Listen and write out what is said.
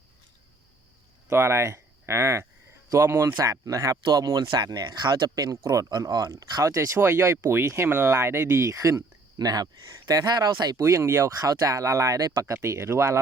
ตัวอะไร ตัวมูลสัตว์นะครับ ตัวมูลสัตว์เนี่ยเขาจะเป็นกรดอ่อนๆเขาจะช่วยย่อยปุ๋ยให้มันละลายได้ดีขึ้นนะครับ แต่ถ้าเราใส่ปุ๋ยอย่างเดียวเขาจะละลายได้ปกติหรือว่า